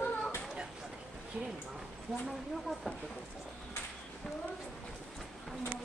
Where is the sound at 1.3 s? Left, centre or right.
Right.